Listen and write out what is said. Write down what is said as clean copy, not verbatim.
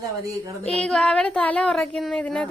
ഈ അവിടെ തല ഉറയ്ക്കുന്ന ഇതിനകത്ത്.